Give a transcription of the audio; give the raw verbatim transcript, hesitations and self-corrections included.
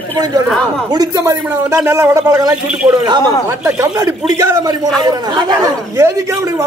சொல்றேன், பிடிச்ச மாதிரி வந்தா நல்லா வடை பழக்கம் சுட்டு போடுவாங்க. ஆமா, மத்த கம்நாடி பிடிக்காத மாதிரி போனா எதுக்கு அவனுக்கு?